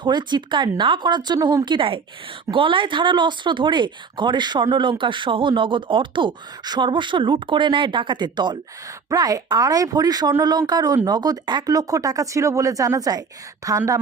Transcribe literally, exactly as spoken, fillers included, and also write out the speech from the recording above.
ধরে চিৎকার না করার জন্য হুমকি দেয়। গলায় ধারালো অস্ত্র ধরে ঘরের স্বর্ণলঙ্কার সহ নগদ অর্থ সর্বস্ব লুট করে নেয় ডাকাতের দল। প্রায় আড়াই ভরি স্বর্ণলঙ্কার ও নগদ এক লক্ষ টাকা ছিল বলে জানা যায়। ঠান্ডা।